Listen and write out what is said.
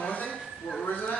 One thing? Where is it at?